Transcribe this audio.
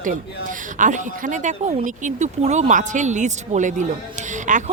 আর এখানে দেখো উনি কিন্তু পুরো মাছের লিস্ট বলে দিল। এখন।